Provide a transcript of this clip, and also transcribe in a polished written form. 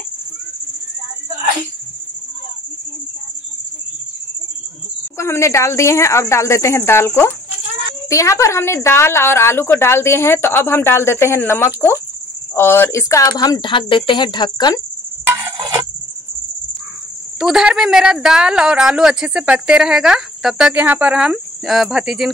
को हमने डाल दिए हैं। अब डाल देते हैं दाल को। तो यहाँ पर हमने दाल और आलू को डाल दिए हैं। तो अब हम डाल देते हैं नमक को और इसका अब हम ढक देते हैं ढक्कन। तो उधर में मेरा दाल और आलू अच्छे से पकते रहेगा, तब तक यहाँ पर हम भतीजिन।